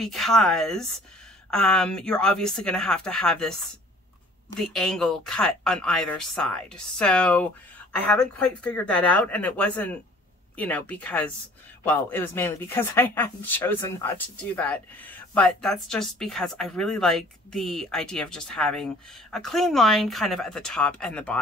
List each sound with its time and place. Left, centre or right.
0.0 s speech: centre
4.6 s speech: centre